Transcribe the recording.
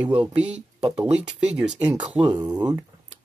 Will be, but the leaked figures include